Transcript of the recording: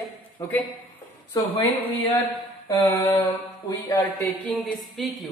Okay, so when we are taking this PQ.